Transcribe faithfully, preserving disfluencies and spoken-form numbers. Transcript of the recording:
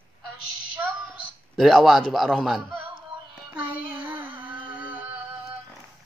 Dari awal coba Ar-Rahman.